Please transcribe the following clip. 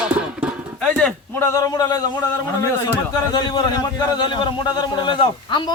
এই যে মুড়া ধরো, মুড়া লয়ে যাও, মুড়া ধরো, মুড়া লয়ে যাও। হিম্মত করো ঝলি বড়, হিম্মত করো ঝলি বড়, মুড়া ধরো, মুড়া লয়ে যাও।